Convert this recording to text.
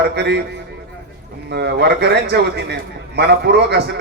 वारकऱ्यांच्या वतीने मनपूर्वक असं.